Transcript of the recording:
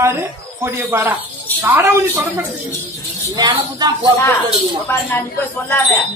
கொடிய பாடா பாடா உன்னை தொடர்பு எனக்கு தான். பாரு, நான் போய் சொல்லாத.